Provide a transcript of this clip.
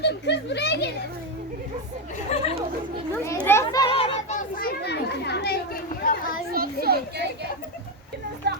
Kız buraya gelin. Rehber öğretmen buraya geliyor.